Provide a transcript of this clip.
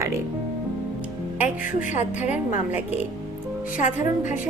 পারে। 107 ধারার মামলাকে সাধারণ ভাষায়।